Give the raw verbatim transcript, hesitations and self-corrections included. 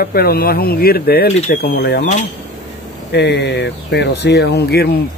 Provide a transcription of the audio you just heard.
Pero no es un Gyr de élite como le llamamos, eh, pero sí es un Gyr.